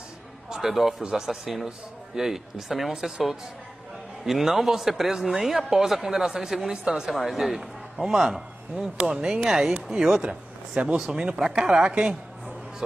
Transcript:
Os pedófilos, assassinos, e aí? Eles também vão ser soltos. E não vão ser presos nem após a condenação em segunda instância mais, e aí? Ô, mano, não tô nem aí. E outra, você é bolsominion pra caraca, hein?